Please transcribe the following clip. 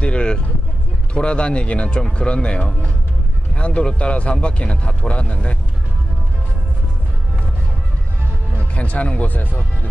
어디를 돌아다니기는 좀 그렇네요. 해안도로 따라서 한 바퀴는 다 돌았는데 좀 괜찮은 곳에서.